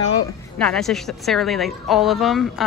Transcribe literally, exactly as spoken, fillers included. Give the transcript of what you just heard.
Not necessarily like all of them.